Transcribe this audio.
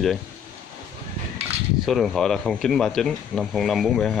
Vậy. Số điện thoại là 0939 505 472.